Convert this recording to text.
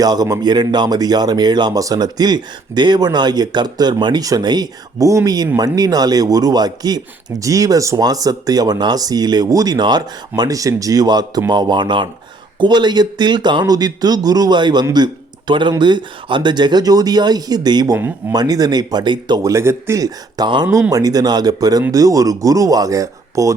ஆகமம் 2ஆம் அதிகாரம் 7ஆம் வசனத்தில் தேவனாகிய கர்த்தர் மனுஷனை பூமியின் மண்ணினாலே உருவாக்கி ஜீவ சுவாசத்தை அவன் நாசியிலே ஊதினார், மனுஷன் ஜீவாத்மாவானான். குவலயத்தில் தானுதித்து குருவாய் வந்து தொடர்ந்து அந்த ஜெகஜோதியாகிய தெய்வம் மனிதனை படைத்த உலகத்தில் தானும் மனிதனாக பிறந்து ஒரு குருவாக.